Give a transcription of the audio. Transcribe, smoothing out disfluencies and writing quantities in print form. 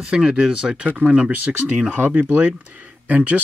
The thing I did is I took my number 16 hobby blade and just